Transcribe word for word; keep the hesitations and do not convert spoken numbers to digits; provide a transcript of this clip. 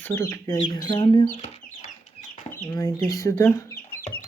сорок п'ять грамів. Ну, йди сюди.